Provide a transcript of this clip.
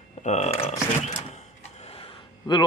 There's little